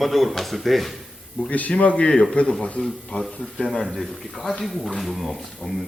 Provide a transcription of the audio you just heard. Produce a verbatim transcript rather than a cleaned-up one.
전반적으로 봤을 때 뭐 그렇게 심하게 옆에서 봤을, 봤을 때나 이제 그렇게 까지고 그런 거는 없, 없는.